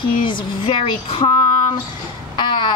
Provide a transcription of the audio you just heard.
He's very calm.